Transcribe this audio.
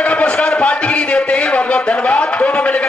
का पुरस्कार पार्टी के लिए देते हैं, बहुत बहुत धन्यवाद। दोनों मिलकर।